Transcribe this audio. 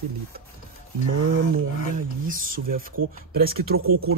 Mano, olha isso, velho. Ficou. Parece que trocou o couro.